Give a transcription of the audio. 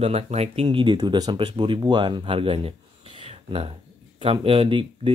Naik-naik tinggi dia itu udah sampai 10 ribuan harganya. Nah, di